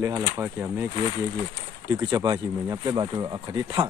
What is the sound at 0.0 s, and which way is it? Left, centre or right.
Speech, centre.